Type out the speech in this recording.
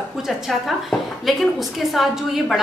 कुछ अच्छा था, लेकिन उसके साथ जो ये बड़ा